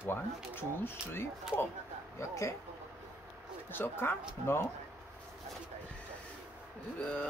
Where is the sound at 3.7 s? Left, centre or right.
Left.